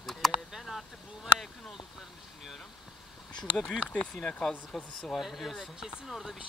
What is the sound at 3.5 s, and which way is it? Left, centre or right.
Speech, centre.